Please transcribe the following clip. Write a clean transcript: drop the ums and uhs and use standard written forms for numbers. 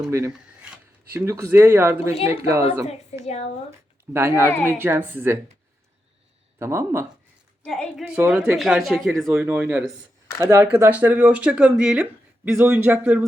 Benim. Şimdi Kuzey'e yardım etmek lazım. Ben yardım edeceğim size. Tamam mı? Sonra tekrar çekeriz, oyun oynarız. Hadi arkadaşlara bir hoşça kalın diyelim. Biz oyuncaklarımızı